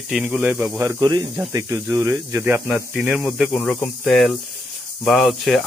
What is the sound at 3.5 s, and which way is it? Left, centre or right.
Speech, centre.